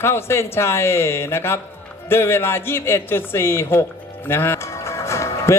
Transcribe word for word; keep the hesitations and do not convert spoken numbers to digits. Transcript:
เข้าเส้นชัยนะครับ ด้วยเวลา ยี่สิบเอ็ดจุดสี่หก นะฮะ